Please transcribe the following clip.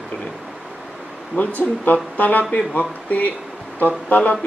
ভেতরে। বলছেন তত্ত্বালাপে ভক্তে, তত্ত্বালাপে।